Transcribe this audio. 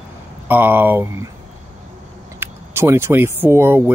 2024.